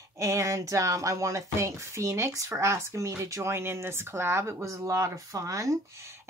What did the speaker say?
And I want to thank Phoenix for asking me to join in this collab. It was a lot of fun.